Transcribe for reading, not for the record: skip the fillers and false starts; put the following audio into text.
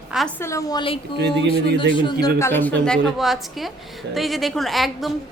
আসসালামু আলাইকুম। এদিকে এদিকে দেখবেন কিভাবে কাম টাম করে। দেখাবো আজকে। তো এই যে দেখুন একদম।